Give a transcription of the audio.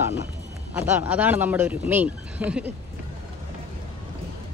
കാണണം. അതാണ് നമ്മുടെ ഒരു മെയിൻ.